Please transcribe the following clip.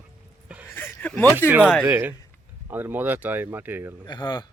মতি ভাই। আমাদের মজাটাই মাটি হয়ে গেল। হ্যাঁ।